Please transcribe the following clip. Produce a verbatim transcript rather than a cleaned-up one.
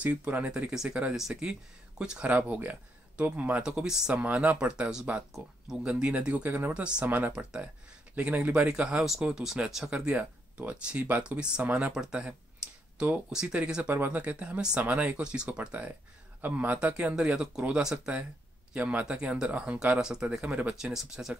उसी पुराने तरीके से करा जिससे कि कुछ खराब हो गया। तो माता को भी समाना पड़ता है उस बात को, वो गंदी नदी को क्या करना पड़ता है, समाना पड़ता है। लेकिन अगली बारी कहा उसको तो उसने अच्छा कर दिया, तो अच्छी बात को भी समाना पड़ता है। तो उसी तरीके से परमात्मा कहते हैं हमें समाना एक और चीज़ को पड़ता है। अब माता के अंदर या तो क्रोध आ सकता है या माता के अंदर अहंकार आ सकता है, देखा मेरे बच्चे ने सबसे अच्छा।